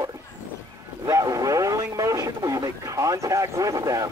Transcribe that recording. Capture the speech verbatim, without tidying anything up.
That rolling motion where you make contact with them.